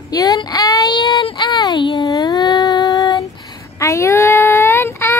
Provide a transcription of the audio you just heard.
Yun, ayun, ayun. Ayun.